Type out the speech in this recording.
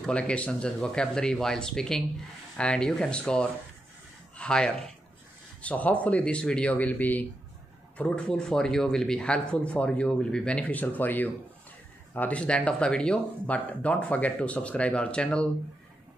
Collocations and vocabulary while speaking, and you can score higher. So hopefully this video will be fruitful for you, will be helpful for you, will be beneficial for you. This is the end of the video, but don't forget to subscribe our channel.